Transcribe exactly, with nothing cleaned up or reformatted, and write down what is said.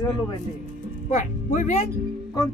Dios lo bendiga. Bueno, muy bien.